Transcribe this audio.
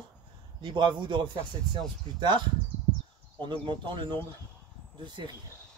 Libre à vous de refaire cette séance plus tard en augmentant le nombre de séries.